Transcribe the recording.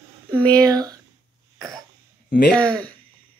Milk. Milk.